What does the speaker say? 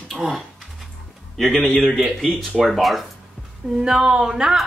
Oh. You're going to either get peach or barf. No, not